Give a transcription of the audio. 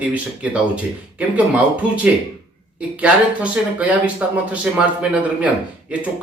તેવી શક્યતાઓ છે. કેમ કે માવઠું છે એ ક્યારે થશે ને કયા વિસ્તારમાં થશે માર્ચ મહિના દરમિયાન એ ચોક્કસ.